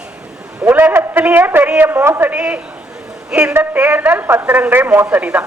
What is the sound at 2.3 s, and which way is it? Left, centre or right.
A man's voice, centre.